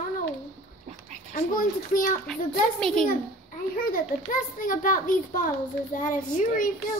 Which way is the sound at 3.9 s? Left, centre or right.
Left.